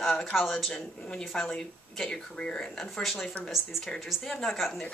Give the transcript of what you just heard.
college and when you finally get your career. And unfortunately for most of these characters, they have not gotten their